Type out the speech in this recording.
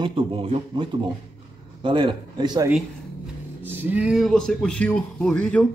Muito bom, viu? Muito bom. Galera, é isso aí. Se você curtiu o vídeo,